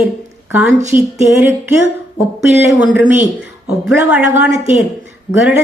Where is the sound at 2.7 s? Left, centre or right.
Centre.